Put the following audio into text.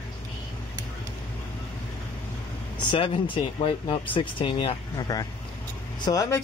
17. Wait, nope, 16, yeah. Okay. So that makes